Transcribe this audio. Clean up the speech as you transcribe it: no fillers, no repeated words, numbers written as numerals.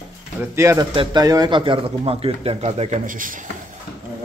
Ja te tiedätte, että ei ole eka kerta, kun mä oon kylttien kanssa tekemisissä.